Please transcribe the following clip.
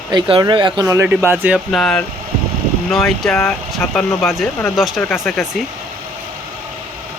এই কারণে এখন অলরেডি বাজে আপনার 9টা 57 বাজে, মানে 10টার কাছাকাছি।